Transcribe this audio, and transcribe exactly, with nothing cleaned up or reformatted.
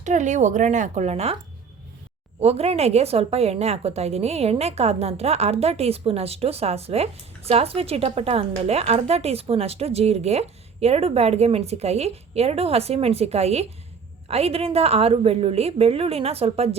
ಅಷ್ಟರಲ್ಲಿ ಒಗ್ಗರಣೆ ಹಾಕ್ಕೊಳ್ಳೋಣ. ಒಗ್ಗರಣೆಗೆ ಸ್ವಲ್ಪ ಎಣ್ಣೆ ಹಾಕೋತಾ ಇದ್ದೀನಿ. ಎಣ್ಣೆ ಕಾದ ನಂತರ ಅರ್ಧ ಟೀ ಸ್ಪೂನಷ್ಟು ಸಾಸಿವೆ, ಸಾಸಿವೆ ಚಿಟಪಟ ಅಂದಮೇಲೆ ಅರ್ಧ ಟೀ ಸ್ಪೂನಷ್ಟು ಜೀರಿಗೆ, ಎರಡು ಬ್ಯಾಡಗಿ ಮೆಣಸಿಕಾಯಿ, ಎರಡು ಹಸಿ ಮೆಣಸಿಕಾಯಿ, ಐದರಿಂದ ಆರು ಬೆಳ್ಳುಳ್ಳಿ. ಬೆಳ್ಳುಳ್ಳಿನ ಸ್ವಲ್ಪ.